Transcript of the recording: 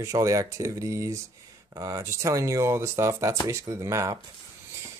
Here's all the activities. Just telling you all the stuff. That's basically the map.